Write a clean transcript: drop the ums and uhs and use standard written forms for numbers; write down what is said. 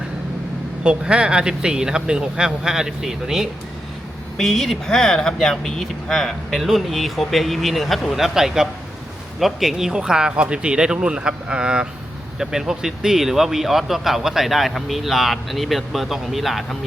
65 R14 นะครับ165 65 R14 ตัวนี้ ปี 25 นะครับ ยางปี 25 เป็นรุ่น Ecopia EP 150นะครับ ใส่กับ รถเก๋ง Eco Car ขอบ 14 ได้ทุกรุ่นนะครับ จะเป็นพวก City หรือว่า Vios ตัวเก่าก็ใส่ได้ครับมีลาด อันนี้เบอร์ตรงของมีลาดครับ